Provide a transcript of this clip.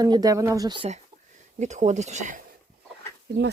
Ніде, вона вже все відходить вже. Від.